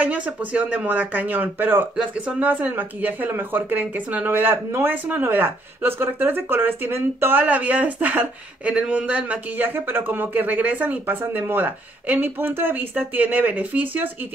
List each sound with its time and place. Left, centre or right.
0.0 s speech: right
9.7 s speech: right